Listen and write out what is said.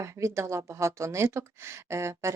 Віддала багато ниток.